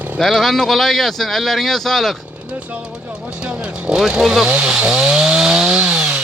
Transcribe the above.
Delikanlı kolay gelsin. Ellerine sağlık. Eline sağlık hocam, hoş geldiniz. Hoş bulduk.